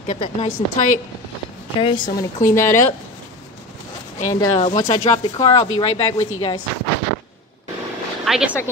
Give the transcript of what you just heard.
Get that nice and tight. Okay, so I'm gonna clean that up. And once I drop the car, I'll be right back with you guys. I guess I can.